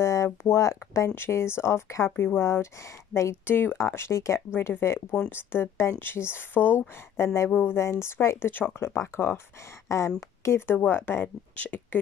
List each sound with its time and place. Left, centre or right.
0.0 s speech: left
1.1 s speech: left
2.0 s speech: left
3.4 s speech: left
3.7 s speech: left
4.6 s speech: left
7.8 s speech: left
8.5 s speech: left
9.8 s speech: left
10.9 s speech: left
11.5 s speech: left